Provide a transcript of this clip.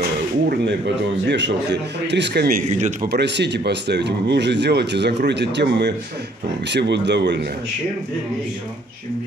Урны, потом вешалки. Три скамейки где-то попросите поставить. Вы уже сделаете, закройте тему, мы все будут довольны.